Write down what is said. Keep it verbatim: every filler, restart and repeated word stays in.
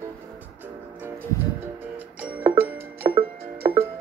(no speech)